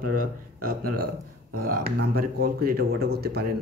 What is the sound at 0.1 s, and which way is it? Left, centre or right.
Speech, right.